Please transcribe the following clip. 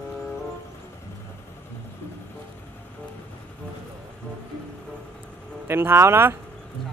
เต็มเท้านะ